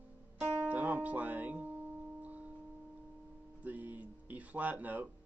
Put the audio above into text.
Then I'm playing the E flat note.